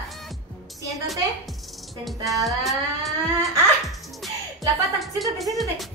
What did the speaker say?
Siéntate. Sentada. ¡Ah! La pata, siéntate, siéntate.